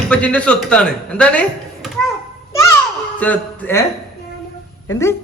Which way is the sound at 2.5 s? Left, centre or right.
Centre.